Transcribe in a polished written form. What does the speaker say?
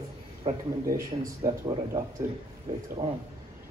Recommendations that were adopted later on.